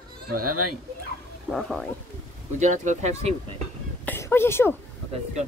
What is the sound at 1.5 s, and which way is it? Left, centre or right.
Speech, centre.